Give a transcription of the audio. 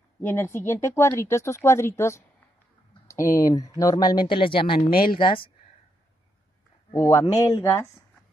Y en el siguiente cuadrito, estos cuadritos normalmente les llaman melgas o amelgas.